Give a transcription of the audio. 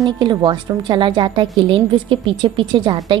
के लिए वॉशरूम चला जाता है। किलेन भी उसके पीछे पीछे जाता है।